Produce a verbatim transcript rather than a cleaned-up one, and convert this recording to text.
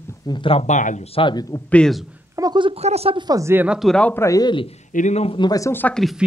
um trabalho, sabe? O peso. É uma coisa que o cara sabe fazer, é natural pra ele. Ele não, não vai ser um sacrifício.